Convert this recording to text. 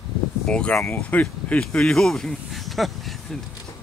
Boga mu ljubim.